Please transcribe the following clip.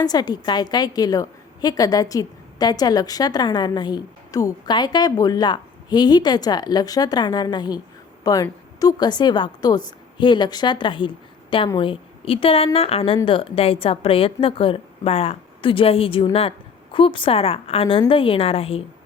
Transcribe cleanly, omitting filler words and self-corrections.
साठी काय काय केलं हे कदाचित त्याच्या लक्षात राहणार नाही. तू काय काय बोलला हेही त्याच्या लक्षात राहणार नाही. पण तू कसे वागतोस हे लक्षात राहील. त्यामुळे इतरांना आनंद द्यायचा प्रयत्न कर बाळा. तुझ्याही जीवनात खूप सारा आनंद येणार आहे.